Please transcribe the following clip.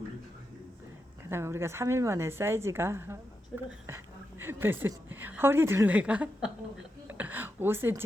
그 다음에 우리가 3일 만에 사이즈가 몇 cm, 허리 둘레가 5cm.